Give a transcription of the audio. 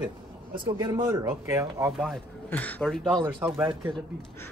Let's go get a motor. Okay, I'll buy it. $30. How bad could it be?